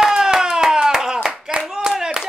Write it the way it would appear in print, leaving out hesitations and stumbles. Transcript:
Carmona.